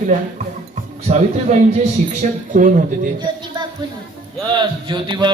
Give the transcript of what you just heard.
सावित्रीबाईंचे शिक्षक कोण होते ते? ज्योतिबा फुले. यस, ज्योतिबा.